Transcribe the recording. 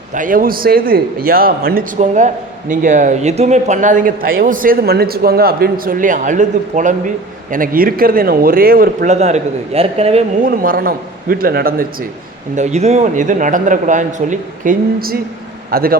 தயவு செய்து ஐயா மன்னிச்சுக்கோங்க, நீங்கள் எதுவுமே பண்ணாதீங்க, தயவு செய்து மன்னிச்சுக்கோங்க அப்படின்னு சொல்லி அழுது புலம்பி, எனக்கு இருக்கிறது என்ன ஒரே ஒரு பிள்ளை தான் இருக்குது, ஏற்கனவே 3 மரணம் வீட்டில் நடந்துச்சு, இந்த இதுவும் எதுவும் நடந்துடக்கூடாதுன்னு சொல்லி கெஞ்சி அதுக்கப்புறம்.